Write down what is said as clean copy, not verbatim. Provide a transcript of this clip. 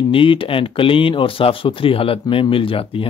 Neat and clean और साफ़ सुथरी हालत में मिल जाती हैं।